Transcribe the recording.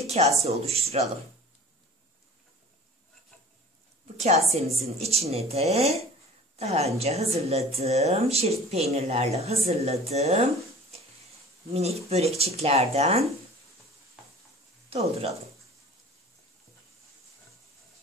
Kase oluşturalım. Bu kasemizin içine de daha önce hazırladığım şerit peynirlerle hazırladığım minik börekçiklerden dolduralım.